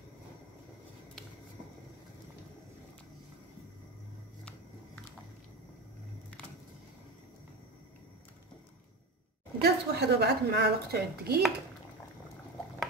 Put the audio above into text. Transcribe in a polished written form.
درت واحد 4 المعالق تاع الدقيق.